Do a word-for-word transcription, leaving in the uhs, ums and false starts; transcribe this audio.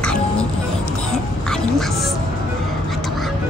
カニに入れてあります。あとは。